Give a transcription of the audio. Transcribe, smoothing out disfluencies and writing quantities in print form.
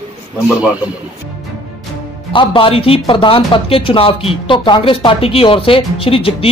Member ward number. अब बारी थी प्रधान पद के चुनाव की, तो कांग्रेस पार्टी की ओर से श्री जगदीश।